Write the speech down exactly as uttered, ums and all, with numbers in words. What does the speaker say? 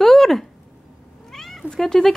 Food! Let's go to the